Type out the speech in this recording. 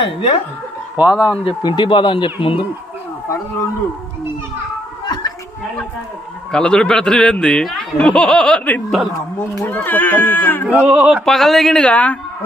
పోదామని చెప్పి, ఇంటికి పోదామని చెప్పి ముందు కళ్ళజోడు పెడతావేంది? ఓ పగలదిగిండుగా.